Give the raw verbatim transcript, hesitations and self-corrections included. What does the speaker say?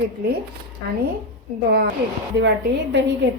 घेतली आणि अर्धी वाटी दही घेतली.